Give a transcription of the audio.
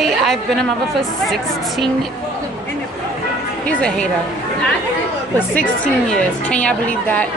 I've been a mother for 16. He's a hater. For 16 years. Can y'all believe that?